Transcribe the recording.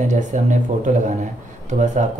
जैसे हमने फ़ोटो लगाना है तो बस आपको।